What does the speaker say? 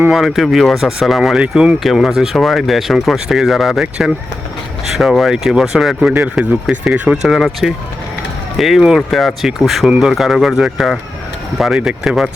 সম্মানিত ভিউয়ার্স, আসসালামু আলাইকুম। কেমন আছেন সবাই? দেশ এবং প্রবাস থেকে যারা দেখছেন সবাইকে বর্ষল মিডিয়ার ফেসবুক পেজ থেকে শুভেচ্ছা জানাচ্ছি। এই মুহূর্তে আছি খুব সুন্দর কারুকার্য একটা বাড়ি দেখতে পাচ্ছি।